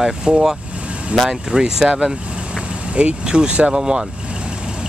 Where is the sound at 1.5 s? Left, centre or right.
Centre.